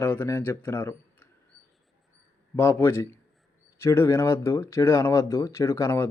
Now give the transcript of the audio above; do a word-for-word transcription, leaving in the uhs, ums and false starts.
అవుతున్నాయని చెప్తున్నారు బాపూజీ. చెడు వినవద్దు, చెడు అనవద్దు, చెడు కనవద్దు.